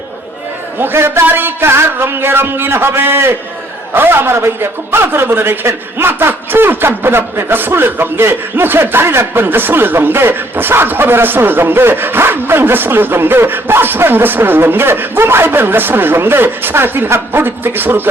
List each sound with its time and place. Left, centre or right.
0.8 s a man's voice: right